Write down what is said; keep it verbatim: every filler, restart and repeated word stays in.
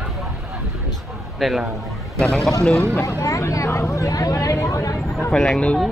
Đây là là bán bắp nướng nè, khoai lang nướng.